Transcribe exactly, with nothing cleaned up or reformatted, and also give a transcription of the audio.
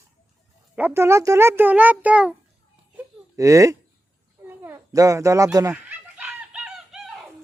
লাভ দাও, লাভ দাও, লাভ দাও, লাভ দাও। এই দাও দাও, লাভ দাও না।